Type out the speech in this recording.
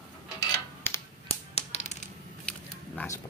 Nah, seperti